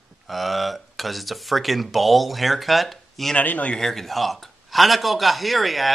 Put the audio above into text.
Cause it's a freaking bowl haircut? Ian, I didn't know your hair could talk. Hanako Gahiri